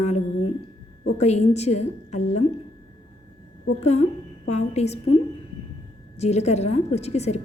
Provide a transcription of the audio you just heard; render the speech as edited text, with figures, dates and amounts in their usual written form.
4, 1 inch అల్లం, ఒక పావు టీ స్పూన్ జీలకర్ర, రుచికి.